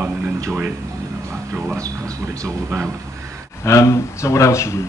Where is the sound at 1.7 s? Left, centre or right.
Right.